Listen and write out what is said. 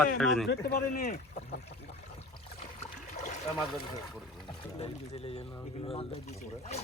ধরতে পারিনি।